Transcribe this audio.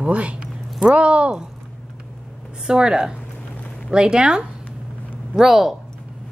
Boy. Roll. Sorta. Lay down. Roll.